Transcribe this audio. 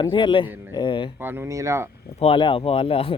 นเพลเลย เออ พอนู่นนี่แล้ว พอแล้ว พอแล้ว